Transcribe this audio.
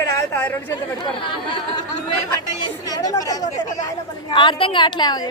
అర్థం కావట్లే.